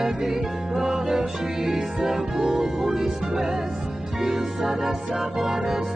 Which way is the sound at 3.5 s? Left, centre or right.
Right.